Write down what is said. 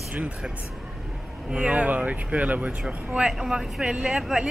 D'une traite. Maintenant, on va récupérer la voiture. Ouais, on va récupérer les